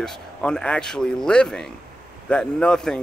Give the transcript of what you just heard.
On actually living that nothing.